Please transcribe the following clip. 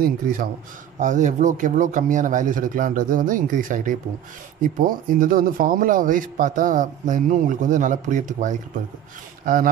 Increase ஆகும். அதாவது எவ்வளோக்கு எவ்வளோ கம்மியான வேல்யூஸ் எடுக்கலான்றது வந்து இன்க்ரீஸ் ஆகிட்டே போகும். இப்போது இந்த இது வந்து ஃபார்முலா வைஸ் பார்த்தா இன்னும் உங்களுக்கு வந்து நல்லா புரியறதுக்கு வாய்ப்பு இருக்குது. நான்.